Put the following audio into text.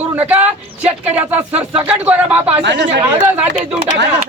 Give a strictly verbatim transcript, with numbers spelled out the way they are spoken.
करू नका. शेतकऱ्याचा सरसकट गोरा मापा असे तुम्ही आजच आदेश देऊन टाका.